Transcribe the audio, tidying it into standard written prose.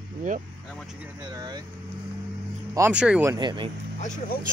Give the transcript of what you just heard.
Yep. I don't want you getting hit, all right? Well, I'm sure he wouldn't hit me. I sure hope.